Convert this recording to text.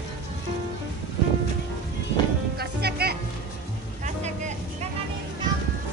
ご試食、ご試食いかがですか？